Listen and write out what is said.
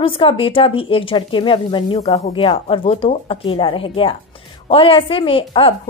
उसका बेटा भी एक झटके में अभिमन्यु का हो गया और वो तो अकेला रह गया। और ऐसे में अब।